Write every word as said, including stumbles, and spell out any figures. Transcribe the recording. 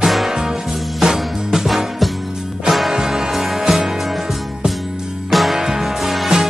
(no speech)